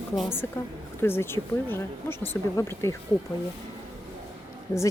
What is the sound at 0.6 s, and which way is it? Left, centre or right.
Speech, centre.